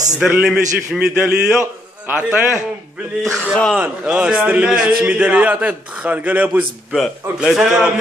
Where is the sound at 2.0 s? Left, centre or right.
Right.